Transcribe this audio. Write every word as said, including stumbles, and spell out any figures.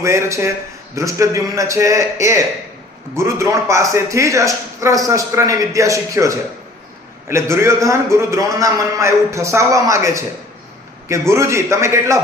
વેર છે. ધૃષ્ટદ્યુમ્ન છે એ ગુરુ દ્રોણ પાસેથી જ અસ્ત્ર શસ્ત્રની વિદ્યા શીખ્યો છે. એટલે દુર્યોધન ગુરુ દ્રોણના મનમાં એવું ઠસાવવા માંગે છે કે ગુરુજી, તમે કેટલા